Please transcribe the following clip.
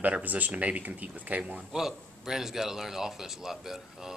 Better position to maybe compete with K1? Well, Brandon's got to learn the offense a lot better.